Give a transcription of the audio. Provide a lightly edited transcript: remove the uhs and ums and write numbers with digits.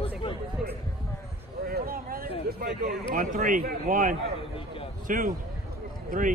1, 3, 1, 2, 3.